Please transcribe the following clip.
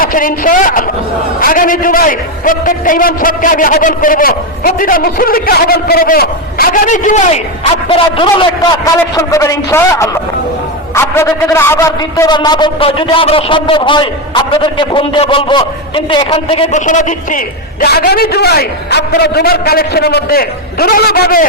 আছেন ইনশাআল্লাহ। আগামী জুমায় প্রত্যেকটা ইমাম সাহেবকে আমি আহ্বান করব, প্রতিটা মুসল্লিকে আহ্বান করব, আগামী জুমায় আপনারা জোরালো একটা কালেকশন করবেন ইনশাআল্লাহ। আপনাদেরকে যেন আবার দ্বিতীয়বার না বলতে হয়, যদি আমরা সম্ভব হয় আপনাদেরকে ফোন দিয়ে বলবো, কিন্তু এখান থেকে ঘোষণা দিচ্ছি যে আগামী জুমায় আপনারা জুমার কালেকশনের মধ্যে জোরালো ভাবে।